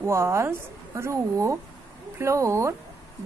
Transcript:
Walls, roof, floor.